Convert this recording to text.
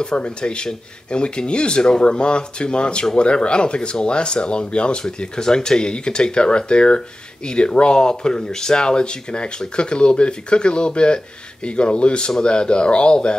The fermentation, and we can use it over a month, 2 months, or whatever. I don't think it's going to last that long, to be honest with you, because I can tell you, you can take that right there, eat it raw, put it on your salads. You can actually cook it a little bit. If you cook it a little bit, you're going to lose some of that, or all that.